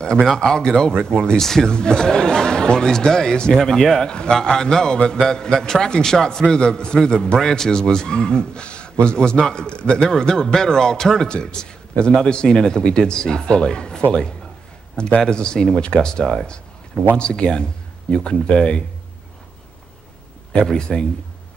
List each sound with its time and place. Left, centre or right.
0.4 s speech: centre
4.1 s a man's voice: centre
20.7 s speech: centre